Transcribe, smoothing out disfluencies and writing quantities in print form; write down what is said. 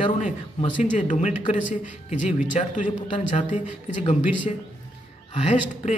વિચારોને મશીન જે ડોમિનેટ કરે છે કે જે વિચારતું છે પોતાની જાતે કે જે ગંભીર છે. હાયેસ્ટ પ્રે.